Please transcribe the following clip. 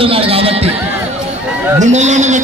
ఉన్నాడు కాబట్టి గుండెల్లోనే.